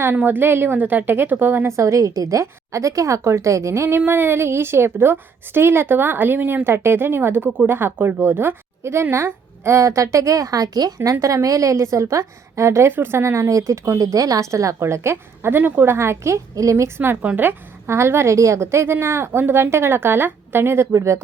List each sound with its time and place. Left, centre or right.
0.0 s a woman's voice: right
17.2 s a woman's voice: right
17.8 s a woman's voice: right